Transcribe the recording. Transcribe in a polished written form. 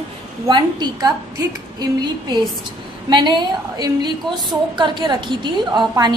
1 tea cup thick इमली paste. मैंने इमली को सोक करके रखी थी पानी।